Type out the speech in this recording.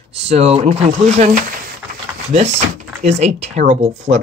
So, in conclusion, this is a terrible